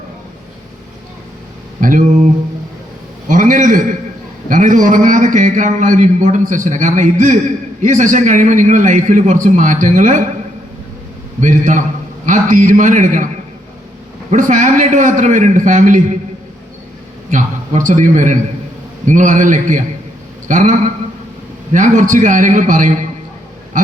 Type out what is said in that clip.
Hello, ഉറങ്ങരുത്. കാരണം ഇത് ഉറങ്ങാതെ കേൾക്കാനുള്ള ഒരു ഇമ്പോർട്ടൻറ്റ് സെഷനാണ്. കാരണം ഈ സെഷൻ കഴിയുമ്പോൾ നിങ്ങളുടെ ലൈഫിൽ കുറച്ച് മാറ്റങ്ങൾ വരുത്തണം, ആ തീരുമാനം എടുക്കണം. ഇവിടെ ഫാമിലി ആയിട്ട് വന്ന എത്ര പേരുണ്ട്? ഫാമിലി ആ കുറച്ചധികം പേരുണ്ട്. നിങ്ങൾ വളരെ ലക്കിയാ. കാരണം ഞാൻ കുറച്ച് കാര്യങ്ങൾ പറയും.